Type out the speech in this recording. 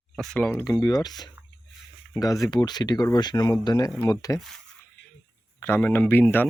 আসসালামু আলাইকুম viewers, Gazipur city কর্পোরেশনের মধ্যে গ্রামের নাম বিন্দান।